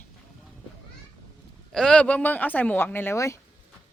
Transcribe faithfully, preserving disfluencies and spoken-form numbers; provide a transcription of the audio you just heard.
เออเบิ่งเบิ่งเอาใส่หมวกนี่แหละเว้ย